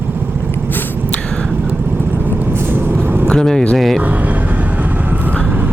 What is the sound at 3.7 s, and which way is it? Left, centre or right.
Vehicle, centre.